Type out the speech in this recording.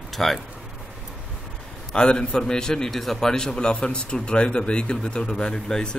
time. Other information: it is a punishable offense to drive the vehicle without a valid license.